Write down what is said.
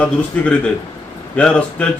दुरुस्ती करीत आहेत. या रस्त्याची.